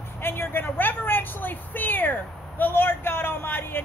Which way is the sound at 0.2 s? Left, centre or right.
Left.